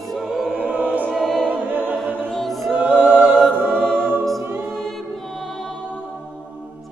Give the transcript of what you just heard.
Rozumiem zły błąd.